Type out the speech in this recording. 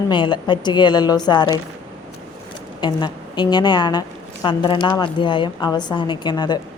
പറ്റുകയില്ലല്ലോ സാറേ എന്ന്. ഇങ്ങനെയാണ് 12-ാം അധ്യായം അവസാനിക്കുന്നത്.